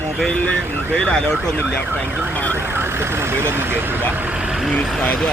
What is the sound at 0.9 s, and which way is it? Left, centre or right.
Speech, centre.